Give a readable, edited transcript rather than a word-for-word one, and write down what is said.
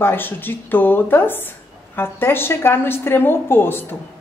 Baixo de todas, até chegar no extremo oposto.